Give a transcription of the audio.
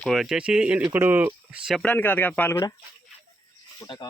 వచ్చేసి ఇప్పుడు చెప్పడానికి రాదు కదా పాలు కూడా.